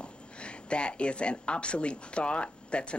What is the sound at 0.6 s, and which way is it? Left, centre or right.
Speech, left.